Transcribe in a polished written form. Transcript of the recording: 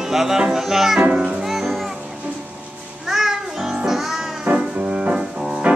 La la la la.